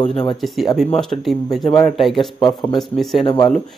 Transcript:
రోజున వచ్చేసి Abhi master team Bezawada Tigers performance miss అయిన వాళ్ళు.